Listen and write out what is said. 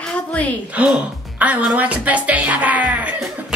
Adley. I want to watch the best day ever!